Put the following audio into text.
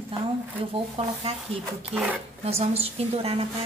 Então, eu vou colocar aqui, porque nós vamos pendurar na parede.